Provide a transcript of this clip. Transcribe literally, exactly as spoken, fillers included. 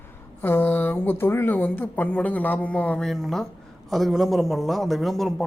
உங்கள் தொழிலை வந்து பன்மடங்கு லாபமாக அமையணும்னா அதுக்கு விளம்பரம் பண்ணலாம். அந்த விளம்பரம்.